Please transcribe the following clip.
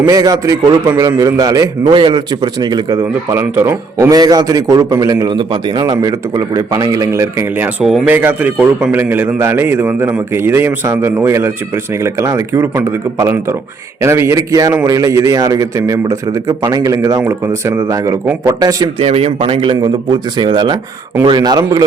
Omega 3 கொழுப்பமிலம் இருந்தாலே நோய் அழற்சி பிரச்சனைகளுக்கு அது வந்து பலன் தரும். ஒமேகா 3 கொழுப்பமிலங்கள் வந்து பார்த்தீங்கன்னா நம்ம எடுத்துக்கொள்ளக்கூடிய பனங்கிழங்குகள் இருக்குங்க இல்லையா? ஸோ ஒமேகா 3 கொழுப்பமிலங்கள் இருந்தாலே இது வந்து நமக்கு இதயம் சார்ந்த நோய் அழற்சி பிரச்சனைகளுக்கெல்லாம் அதை க்யூர் பண்ணுறதுக்கு பலன் தரும். எனவே இயற்கையான முறையில் இதய ஆரோக்கியத்தை மேம்படுத்துறதுக்கு பனங்கிழங்கு தான் உங்களுக்கு வந்து சிறந்ததாக இருக்கும். பொட்டாசியம் தேவையும் பனங்கிழங்கு வந்து பூர்த்தி செய்வதால் உங்களுடைய நரம்புகள்.